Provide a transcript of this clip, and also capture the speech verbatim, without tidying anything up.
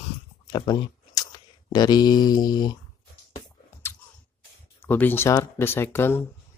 Apa nih? Dari Goblin Shark the Second.